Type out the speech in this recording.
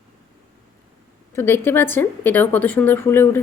তো দেখতে পাচ্ছেন এটাও কত সুন্দর ফুলে উঠেছে।